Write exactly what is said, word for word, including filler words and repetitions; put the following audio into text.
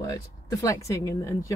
Word deflecting and, and.